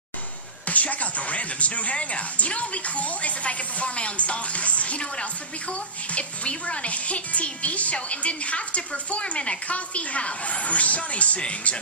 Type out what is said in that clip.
Check out the Random's new hangout. You know what would be cool is if I could perform my own songs. You know what else would be cool? If we were on a hit TV show and didn't have to perform in a coffee house. Where Sunny sings and